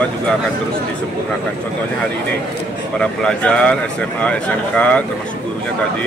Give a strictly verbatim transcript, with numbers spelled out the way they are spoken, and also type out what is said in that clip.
Juga akan terus disempurnakan. Contohnya hari ini para pelajar S M A, S M K, termasuk gurunya tadi.